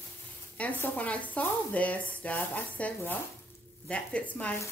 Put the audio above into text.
And so when I saw this stuff, I said, well, that fits my